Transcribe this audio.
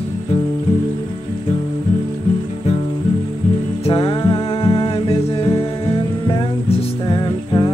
Time isn't meant to stand.